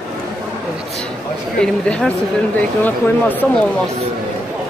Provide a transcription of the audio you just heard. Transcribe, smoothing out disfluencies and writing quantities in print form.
Evet. Elimi de her seferinde ekrana koymazsam olmaz.